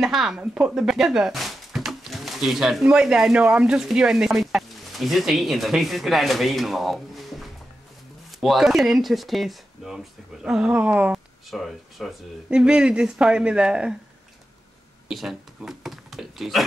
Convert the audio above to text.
The ham and put them together. Do 10. Wait there, no, I'm just videoing this. He's just eating them. He's just gonna end up eating them all. What? Got an interest. No, I'm just thinking about Oh. Sorry to. You really disappointed me there. 10. Come on. Do.